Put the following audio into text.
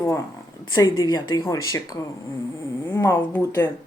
Цей дев'ятий горщик мав бути.